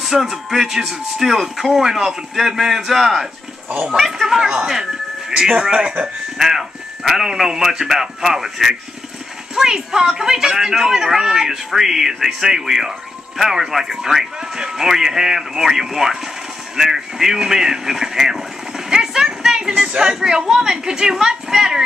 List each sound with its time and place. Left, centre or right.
0.0 s speech: centre; by 6.0 s right
6.3 s speech: centre
18.9 s a sound: centre
19.9 s speech: centre